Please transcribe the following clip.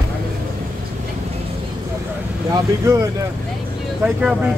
Y'all be good now. Thank you. Take care of.